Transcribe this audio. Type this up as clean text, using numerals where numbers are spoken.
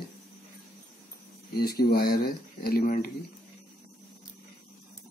ये इसकी वायर है एलिमेंट की।